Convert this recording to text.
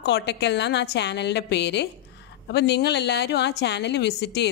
കോട്ടക്കൽ എന്നാണ് ആ ചാനലിന്റെ പേര്. അപ്പോൾ നിങ്ങളെല്ലാവരും ആ ചാനൽ വിസിറ്റ് ചെയ്ത്.